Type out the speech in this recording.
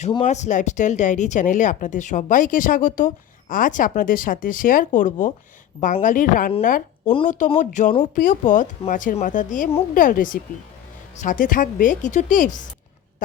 Jhuma's lifestyle diary চ্যানেলে আপনাদের সবাইকে স্বাগত। আজ আপনাদের সাথে শেয়ার করব বাঙালির রান্নার অন্যতম জনপ্রিয় পদ মাছের মাথা দিয়ে মুগ ডাল রেসিপি। সাথে থাকবে কিছু টিপস।